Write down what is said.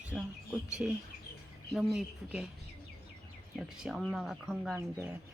꽃이 너무 이쁘게. 역시 엄마가 건강이래.